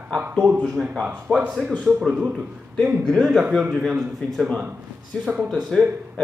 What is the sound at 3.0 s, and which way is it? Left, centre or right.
A man's voice, centre.